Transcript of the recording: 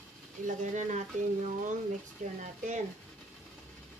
Ilagay na natin yung mixture natin.